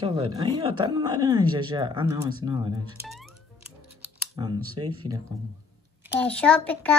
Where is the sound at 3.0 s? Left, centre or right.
Centre.